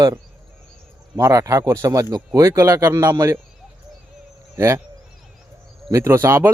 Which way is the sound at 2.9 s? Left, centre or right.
Right.